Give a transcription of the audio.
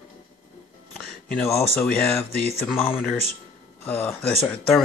You know, also we have the thermometers,